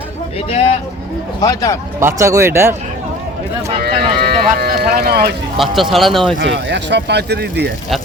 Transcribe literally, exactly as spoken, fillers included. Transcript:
এটা ছয় দাঁত। বাচ্চা কই এটার? এটা বাচ্চা নাই, এটা বাচ্চা ছাড়া নেওয়া হয়েছে। বাচ্চা ছাড়া নেওয়া হয়েছে। একশো পঁয়ত্রিশ দিয়ে। এক।